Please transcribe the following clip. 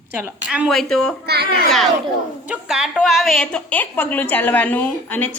ચલો, આમ હોય તો કાંટો. જો કાંટો આવે તો એક પગલું ચાલવાનું અને.